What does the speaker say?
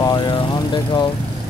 Your home.